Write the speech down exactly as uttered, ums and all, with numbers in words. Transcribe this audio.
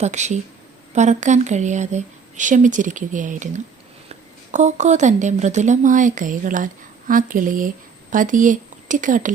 പക്ഷി പറക്കാൻ കഴിയാതെ വിഷമിച്ചിരിക്കുകയായിരുന്നു. കോക്കോ തന്റെ മൃദുലമായ കൈകളാൽ ആ കിളിയെ പതിയെ കുറ്റിക്കാട്ടിൽ.